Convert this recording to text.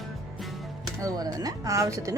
അതുപോലെ തന്നെ ആവശ്യത്തിന്.